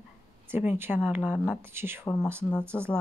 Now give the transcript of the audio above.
Cibin kənarlarına tikiş formasında cızladım.